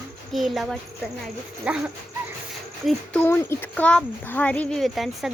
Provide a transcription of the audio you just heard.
गेला वाटतं, नाही दिसला. इथून इतका भारी व्ह्यू येतो आणि.